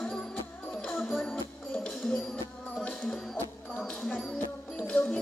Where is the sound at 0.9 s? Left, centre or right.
Centre.